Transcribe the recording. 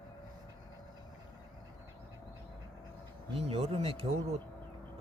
닌 여름에 겨울옷.